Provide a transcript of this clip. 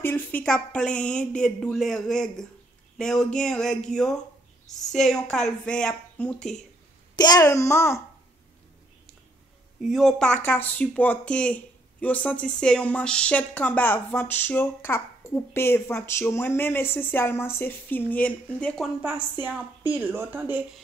Anpil fi k ap plenyen de doulè règ. Lè yo gen règ yo, se yon kalvè y ap moute. Tèlman yo pa ka sipòte, yo santi se yon manchèt k anba vant yo k ap koupe vant yo. Mwen menm espesyalman se fi m ye, m te konn pase anpil. Lè w tande.